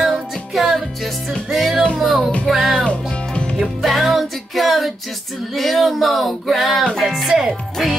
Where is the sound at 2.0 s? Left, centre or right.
Centre.